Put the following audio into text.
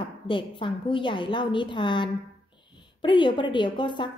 เด็กฟังผู้ใหญ่เล่านิทาน ประเดี๋ยวประเดี๋ยวก็ซัก